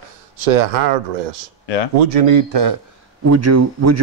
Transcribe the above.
Say a hard race. Yeah. Would you need to? Would you?